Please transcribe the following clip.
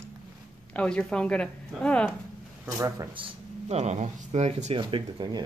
Oh, is your phone gonna... No. For reference. No, no, no. Now you can see how big the thing is.